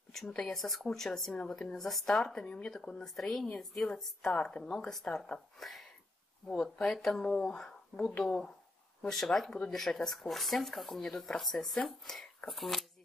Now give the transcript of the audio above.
Почему-то я соскучилась именно за стартами. У меня такое настроение сделать старты, много стартов. Вот, поэтому буду вышивать, буду держать вас в курсе, как у меня идут процессы, как у меня здесь.